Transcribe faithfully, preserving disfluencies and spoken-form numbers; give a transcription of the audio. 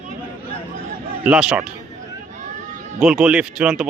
Last shot, গোল করলে চূড়ান্ত।